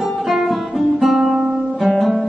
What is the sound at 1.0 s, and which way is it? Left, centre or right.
Guitar, centre.